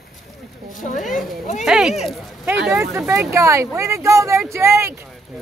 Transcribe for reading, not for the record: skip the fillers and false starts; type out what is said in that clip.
Hey, there's the big guy. Way to go there, Jake.